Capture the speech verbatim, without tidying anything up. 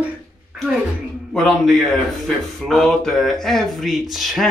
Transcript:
Closing. We're on the uh, fifth floor there. Every ten.